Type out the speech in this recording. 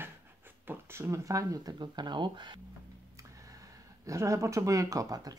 w podtrzymywaniu tego kanału. Ja trochę potrzebuję kopa, tak.